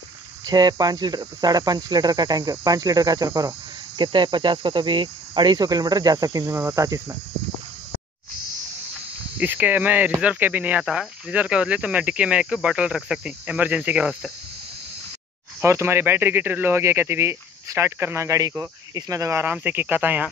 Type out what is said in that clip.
6-5 litre, 5.5 litre का tank, 5 litre का चल करो कितने 50 को तो भी 250 किलोमीटर जा सकती हूँ मैं बता इसमें। इसके मैं रिजर्व के भी नहीं आता, रिजर्व के बदले तो मैं डिक्की में एक बॉटल रख सकती इमरजेंसी के वास्ते। और तुम्हारी बैटरी गिटरी लो हो गया कहती भी स्टार्ट करना गाड़ी को, इसमें तो आराम से किक आता है यहाँ।